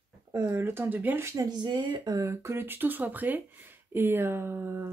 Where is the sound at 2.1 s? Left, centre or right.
Right.